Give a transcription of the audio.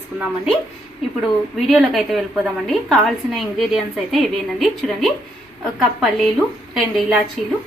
చేసుకుందామండి. ఇప్పుడు వీడియోలోకి అయితే వెళ్ళిపోదామండి. కావాల్సిన ఇంగ్రీడియంట్స్ అయితే ఇవేనండి. చూడండి, ఒక కప్ పల్లీలు, 2 ఇలాచీలు,